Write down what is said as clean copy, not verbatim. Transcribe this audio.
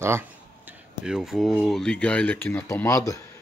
Tá? Eu vou ligar ele aqui na tomada.